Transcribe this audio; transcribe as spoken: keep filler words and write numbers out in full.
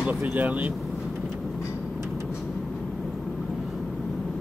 Odafigyelni.